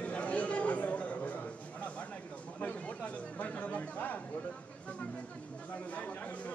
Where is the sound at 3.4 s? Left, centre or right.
Left.